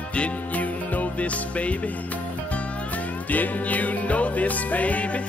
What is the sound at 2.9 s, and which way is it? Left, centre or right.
Music, left.